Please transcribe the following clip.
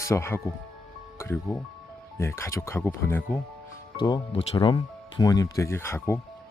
독서하고 그리고 가족하고 보내고 또 모처럼 부모님 댁에 가고.